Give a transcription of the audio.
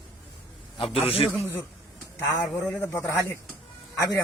আব্দুর রশিদ। হুজুর। তারপর হলো বদরহালির আবির।